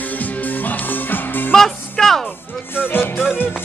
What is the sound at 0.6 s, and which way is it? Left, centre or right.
Music, left.